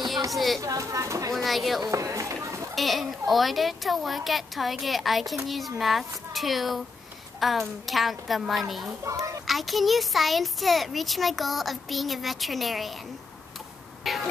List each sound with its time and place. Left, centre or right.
0.3 s speech: centre
0.6 s speech: right
1.3 s speech: centre
1.8 s run: right
2.7 s speech: centre
9.0 s a child's voice: right
9.5 s speech: centre
14.0 s cough: centre